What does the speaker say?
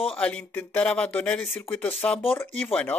Al intentar abandonar el circuito Zandvoort y bueno,